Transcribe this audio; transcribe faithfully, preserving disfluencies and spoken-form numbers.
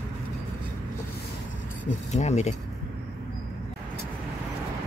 งามอยู่เด้